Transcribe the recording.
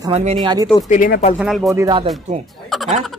समझ में नहीं आ रही तो उसके लिए मैं पर्सनल बॉडीगार्ड रखता हूँ, हैं?